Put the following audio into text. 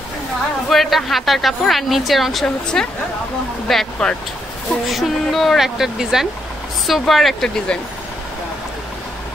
উপরেটা হাতার কাপড় আর নিচের অংশ হচ্ছে ব্যাক পার্ট। খুব সুন্দর একটা ডিজাইন, সোভার একটা ডিজাইন।